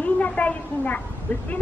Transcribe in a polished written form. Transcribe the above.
新潟行きが内。